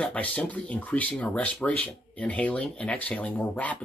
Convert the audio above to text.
By simply increasing our respiration, inhaling and exhaling more rapidly.